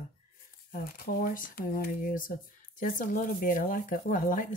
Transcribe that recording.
Of course, we want to use just a little bit. I like the